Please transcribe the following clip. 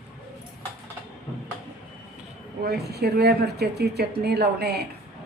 व हिरव्या मिरच्याची चटणी लावणे.